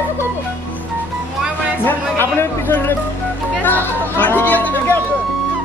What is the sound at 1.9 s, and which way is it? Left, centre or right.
Speech, left.